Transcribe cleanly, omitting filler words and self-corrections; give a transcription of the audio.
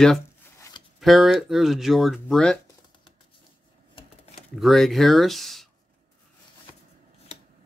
Jeff Parrott. There's a George Brett. Greg Harris.